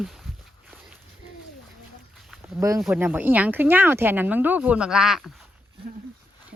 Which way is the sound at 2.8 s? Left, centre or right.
Centre.